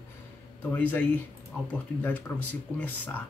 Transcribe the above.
Então eis aí a oportunidade para você começar.